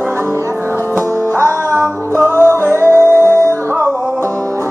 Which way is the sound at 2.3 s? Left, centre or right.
Right.